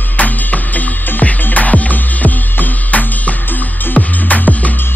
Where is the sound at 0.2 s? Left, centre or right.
Left.